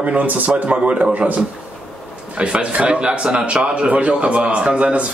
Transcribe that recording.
Haben ihn uns das zweite Mal geholt, er war scheiße. Ich weiß nicht, vielleicht lag es an der Charge. Wollte ich auch gerade sagen. Es kann sein, dass es